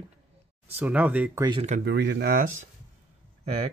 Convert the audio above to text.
So now the equation can be written as x.